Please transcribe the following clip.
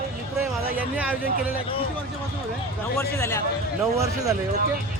मित्र आहे माझा, यांनी आयोजन केलेलं आहे. किती वर्षापासून होते? 9 वर्ष झाले आता. 9 वर्ष झाले. ओके.